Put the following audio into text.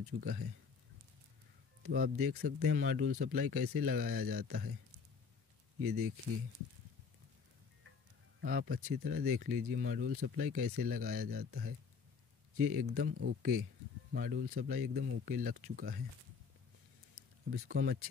चुका है। तो आप देख सकते हैं मॉड्यूल सप्लाई कैसे लगाया जाता है। ये देखिए, आप अच्छी तरह देख लीजिए मॉड्यूल सप्लाई कैसे लगाया जाता है। ये एकदम okay, module supply एकदम ओके लग चुका है। अब इसको हम अच्छी